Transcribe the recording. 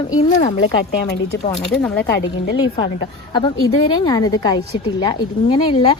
ഇന്ന് നമ്മൾ കട്ട് ചെയ്യാൻ വേണ്ടിയിട്ട് പോണത് നമ്മളെ കടുകിന്റെ ലീഫാണ് കേട്ടോ. അപ്പം ഇതുവരെ ഞാനിത് കഴിച്ചിട്ടില്ല. ഇതിങ്ങനെയുള്ള